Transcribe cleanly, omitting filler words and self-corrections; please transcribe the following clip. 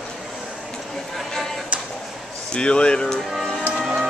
See you later.